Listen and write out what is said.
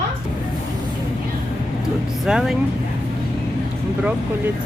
Тут зелень, брокколі.